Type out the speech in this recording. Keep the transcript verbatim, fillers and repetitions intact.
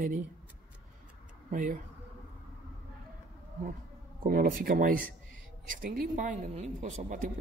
Aí, ó. Ó. Como ela fica mais... Isso que tem que limpar ainda, não limpou, só bateu por